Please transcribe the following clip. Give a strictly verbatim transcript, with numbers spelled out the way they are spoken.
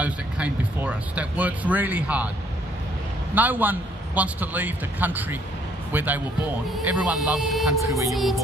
Those that came before us, that worked really hard. No one wants to leave the country where they were born. Everyone loves the country where you were born.